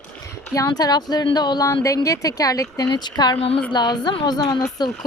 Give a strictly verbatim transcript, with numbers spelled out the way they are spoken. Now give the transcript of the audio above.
Yan taraflarında olan denge tekerleklerini çıkarmamız lazım. O zaman asıl.